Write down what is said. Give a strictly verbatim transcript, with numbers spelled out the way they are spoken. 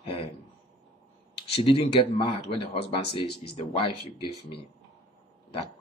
Um, she didn't get mad when the husband says, "It's the wife you gave me that."